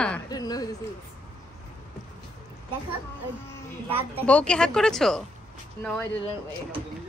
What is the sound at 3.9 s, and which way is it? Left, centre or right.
A woman's voice, centre.